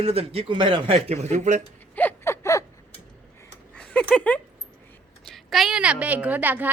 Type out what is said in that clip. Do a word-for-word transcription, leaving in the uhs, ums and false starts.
નતું ને કીકુ માર્યા ભાઈ તે બધું ઉપડે. કયું ના બે ગોદા ઘા.